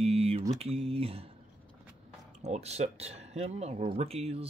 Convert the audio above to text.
Rookie. I'll accept him over rookies.